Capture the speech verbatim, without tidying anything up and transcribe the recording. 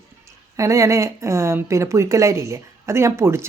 അങ്ങനെ ഞാൻ പിന്നെ പുഴുക്കലരിയില്ലേ, അത് ഞാൻ പൊടിച്ച്.